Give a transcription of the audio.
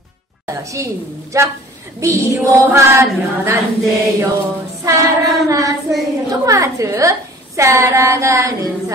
시작. 미워하면 안 돼요. 사랑하세요. 조그만 하트. 사랑하는.